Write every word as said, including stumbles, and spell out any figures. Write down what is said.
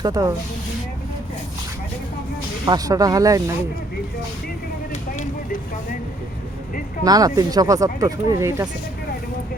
কত? পাঁচশো টাকা হলে নাকি? না না, তিনশো পঁচাত্তর রেট আছে।